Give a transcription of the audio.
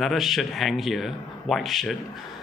Another shirt hang here, white shirt.